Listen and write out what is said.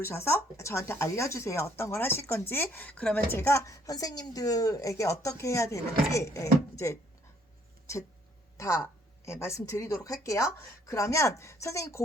고르셔서 저한테 알려주세요. 어떤 걸 하실 건지. 그러면 제가 선생님들에게 어떻게 해야 되는지 이제 다 말씀드리도록 할게요. 그러면 선생님.